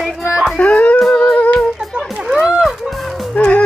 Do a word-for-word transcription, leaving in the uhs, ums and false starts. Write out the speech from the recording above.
Sigma, Sigma.